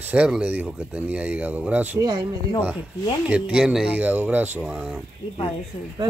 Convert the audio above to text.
Ser le dijo que tenía hígado graso. Sí, ahí me dijo. No, que tiene hígado graso. Ah. Y padece.